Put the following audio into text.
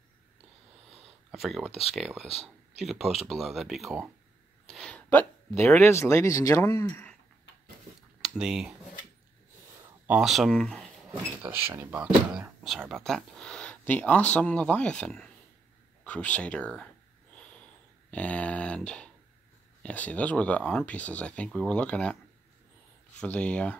I forget what the scale is. If you could post it below, that'd be cool. But there it is, ladies and gentlemen. The awesome, let me get that shiny box out of there. Sorry about that. The awesome Leviathan Crusader. And yeah, see, those were the arm pieces I think we were looking at for the